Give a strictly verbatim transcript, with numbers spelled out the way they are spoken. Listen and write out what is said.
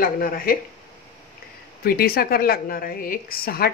लागणार आहे. पिठी साखर लागणार आहे एक सहा.